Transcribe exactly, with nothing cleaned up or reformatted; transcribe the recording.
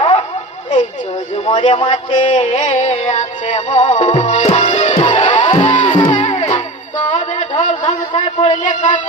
এই জোজ মরে মাঠে আছে মন। তবে ঢোল ধ্বংসায় পড়লে।